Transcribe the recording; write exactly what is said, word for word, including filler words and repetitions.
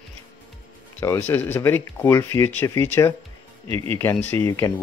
So it's a, it's a very cool feature feature. You, you can see you can